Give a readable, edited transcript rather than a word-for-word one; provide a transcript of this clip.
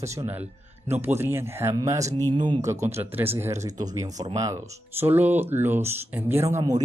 Profesional, no podrían jamás ni nunca contra tres ejércitos bien formados. Solo los enviaron a morir.